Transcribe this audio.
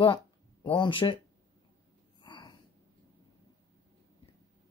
That, launch it.